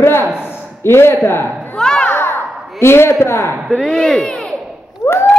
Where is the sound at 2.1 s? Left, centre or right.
Left.